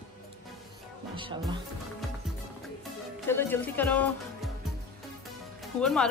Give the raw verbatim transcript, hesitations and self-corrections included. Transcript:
माशाल्लाह। चलो जल्दी करो, हूवर मारो।